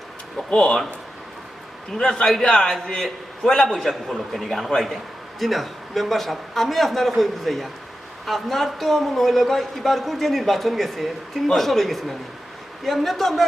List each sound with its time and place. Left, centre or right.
0.3 s speech: centre
2.0 s a man's voice: centre